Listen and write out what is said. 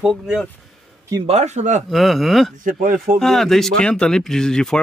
Fogo nele aqui embaixo, né? Aham. Você põe fogo nele. Ah, daí esquenta ali de forma.